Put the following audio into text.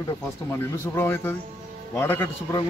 First మన ఇల్లు శుభ్రం అవుతుంది, వాడకట్టు శుభ్రంగా.